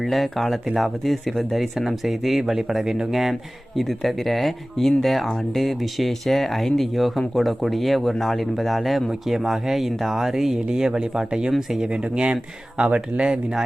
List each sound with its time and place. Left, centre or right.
0.0 s speech: centre; by 13.6 s right